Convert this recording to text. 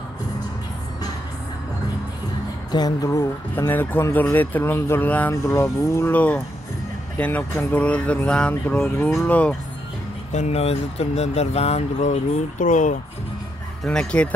Tendru, tenere condorretto londorandro bulo, teno condorandro rulo, teno rutro, teneketa.